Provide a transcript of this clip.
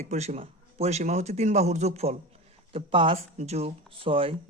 পরিসীমা হচ্ছে তিন বাহুর যোগফল। তো 5 যোগ 6।